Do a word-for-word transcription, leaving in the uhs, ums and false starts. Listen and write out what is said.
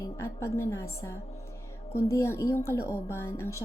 At pagnanasa, kundi ang iyong kalooban ang siyang.